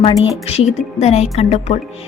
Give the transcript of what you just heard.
മണിയെ ക്ഷീണിതനായി കണ്ടപ്പോൾ.